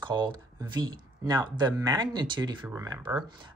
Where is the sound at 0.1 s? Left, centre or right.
Centre.